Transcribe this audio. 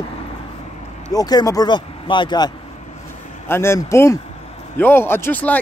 You okay, my brother? My guy. And then boom. Yo, I just like